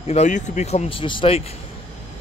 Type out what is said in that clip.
You know, you could be coming to the stake.